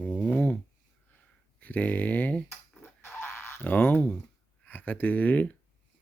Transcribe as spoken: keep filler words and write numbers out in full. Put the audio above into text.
그래. 어, 아가들.